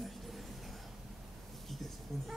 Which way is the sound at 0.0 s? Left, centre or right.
Centre.